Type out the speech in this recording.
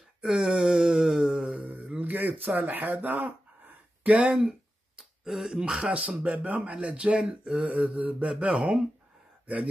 القايد صالح هذا كان مخاصم باباهم على جال باباهم. يعني.